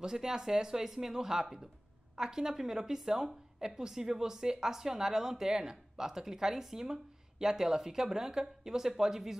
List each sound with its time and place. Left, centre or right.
0.0 s a woman's voice: centre